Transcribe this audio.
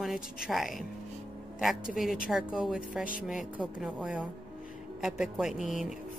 Wanted to try the activated charcoal with Freshmint coconut oil, epic whitening.